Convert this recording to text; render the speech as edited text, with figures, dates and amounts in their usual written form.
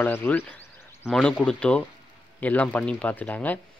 மனு கொடுத்தோ எல்லாம் பண்ணி பார்த்துட்டாங்க.